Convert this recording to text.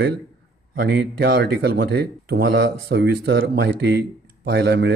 आणि त्या आर्टिकलमध्ये तुम्हाला सविस्तर माहिती पाहायला मिळेल.